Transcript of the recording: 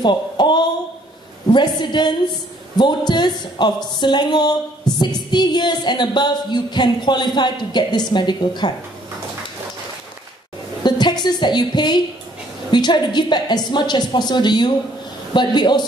For all residents, voters of Selangor, 60 years and above, you can qualify to get this medical card. The taxes that you pay, we try to give back as much as possible to you, but we also